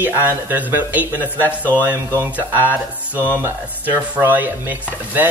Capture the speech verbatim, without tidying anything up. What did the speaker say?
And there's about eight minutes left, so I am going to add some stir fry mixed veg.